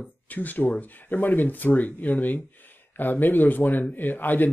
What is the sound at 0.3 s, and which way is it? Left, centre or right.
Speech, left.